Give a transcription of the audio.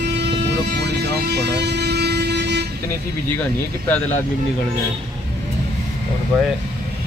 तो पूरा पूरी जाम पड़ा है, इतनी सी भी जगह नहीं है कि पैदल आदमी भी निकल जाए। और भाई।